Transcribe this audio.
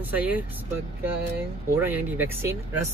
Saya sebagai orang yang divaksin rasa.